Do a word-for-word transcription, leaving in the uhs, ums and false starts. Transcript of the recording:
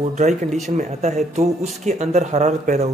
Dry condition में आता है तो उसके अंदर हरारत पैदा।